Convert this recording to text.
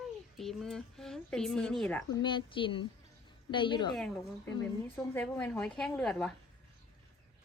ฝีมือ เป็นสีนี่แหละ คุณแม่จิน ได้อยู่ดอก ไม่แดงหรอกมันเป็นแบบนี้ทรงเซฟเป็นหอยแข้งเลือดวะ